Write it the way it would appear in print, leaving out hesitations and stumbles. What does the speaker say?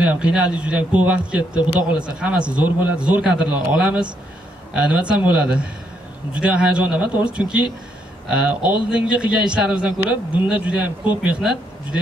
Ham qiynaldik, juda ham ko'p vaqt ketdi. Xudo xohlasa, hammasi zo'r bo'ladi, zo'r kadrlar olamiz. Nima desam bo'ladi? Juda ham hayajondaman, to'g'risi, chunki oldingi qilgan ishlarimizdan ko'ra bunda juda ham ko'p mehnat, juda.